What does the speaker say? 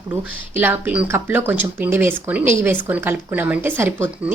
ఇప్పుడు ఇలా కప్లో కొంచెం పిండి వేసుకొని నెయ్యి వేసుకొని కలుపుకున్నామంటే సరిపోతుంది.